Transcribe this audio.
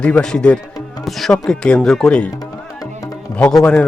আদিবাসীদের উৎসবকে কেন্দ্র করেই ভগবানের।